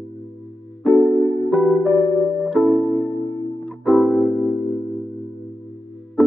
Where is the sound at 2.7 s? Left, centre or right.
Centre.